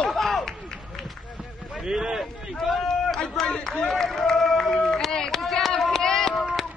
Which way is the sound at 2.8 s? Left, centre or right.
Centre.